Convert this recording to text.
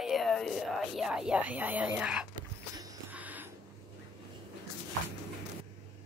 Yeah.